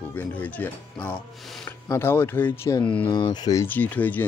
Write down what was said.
主编推荐啊。那他会推荐呢，随机推荐。